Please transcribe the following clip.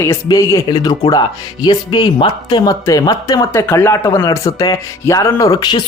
SBIಗೆ ಹೇಳಿದ್ರು ಕೂಡ SBI ಮತ್ತೆ ಮತ್ತೆ ಮತ್ತೆ ಮತ್ತೆ ಕಳ್ಳಾಟವನ್ನು ನಡೆಸುತ್ತೆ. ಯಾರನ್ನು ರಕ್ಷಿಸುವ.